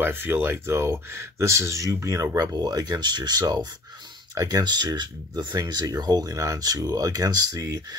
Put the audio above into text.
I feel like, though, this is you being a rebel against yourself, against the things that you're holding on to, against the